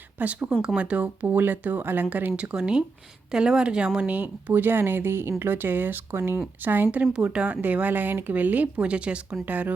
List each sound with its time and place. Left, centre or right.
0.2 s speech: right
7.1 s speech: centre